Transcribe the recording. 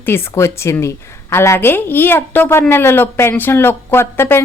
తీసుకువచ్చింది. అలాగే ఈ అక్టోబర్ నెలలో పెన్షన్లో కొత్త